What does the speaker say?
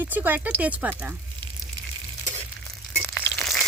দিচ্ছি কয়েকটা তেজপাতা।